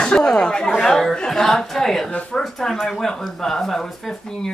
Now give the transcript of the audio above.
Well, I'll tell you, the first time I went with Bob, I was 15 years.